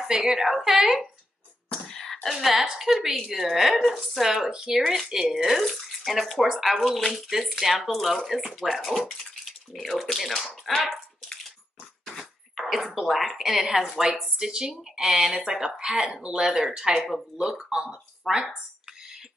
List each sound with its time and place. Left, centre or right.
0.0 s speech: centre
1.7 s whispering: centre
2.6 s speech: centre
4.3 s speech: centre
4.7 s speech: centre
12.5 s speech: centre
18.3 s speech: centre